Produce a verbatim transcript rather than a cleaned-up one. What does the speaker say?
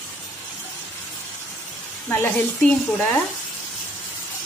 நல்ல ஹெல்த்தியும் கூட.